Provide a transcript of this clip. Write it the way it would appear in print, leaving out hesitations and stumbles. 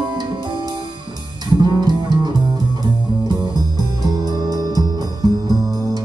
(no speech)